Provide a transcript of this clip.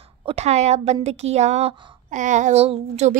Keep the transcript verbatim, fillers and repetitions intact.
उठाया, बंद किया, जो भी।